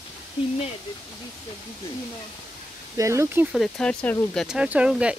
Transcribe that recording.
He made this, you know. We are looking for the tartaruga. Tartaruga